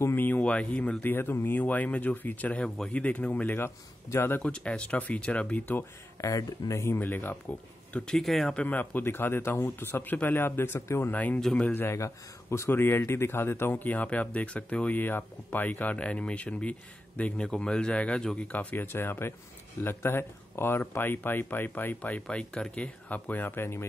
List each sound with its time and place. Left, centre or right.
0.0 s speech: left
1.0 s speech: left
3.5 s a man's voice: left
4.4 s speech: centre
6.2 s speech: left
7.0 s speech: left
8.2 s speech: centre
8.5 s a man's voice: left
11.1 s speech: left
11.7 s speech: left